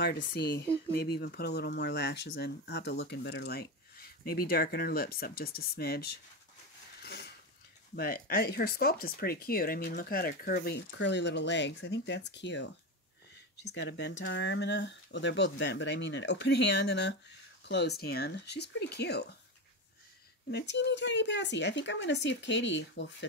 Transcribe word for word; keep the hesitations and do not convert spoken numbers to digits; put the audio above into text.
Hard to see. Mm-hmm. Maybe even put a little more lashes in. I'll have to look in better light. Maybe darken her lips up just a smidge. But I, her sculpt is pretty cute. I mean, look at her curly, curly little legs. I think that's cute. She's got a bent arm and a, well, they're both bent, but I mean an open hand and a closed hand. She's pretty cute. And a teeny tiny passy. I think I'm gonna see if Katie will fit.